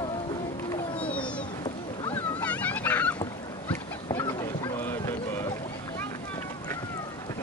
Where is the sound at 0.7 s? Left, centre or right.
Centre.